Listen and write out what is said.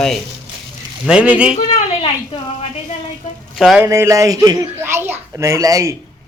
નહીં લીધી. કોના લઈ લાવી તો વાટે જા લાઈ કોઈ. ચાય નહીં લાવી, નહીં લાવી.